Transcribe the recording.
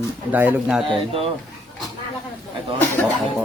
Dialogue natin. Ito. Ito. Opo.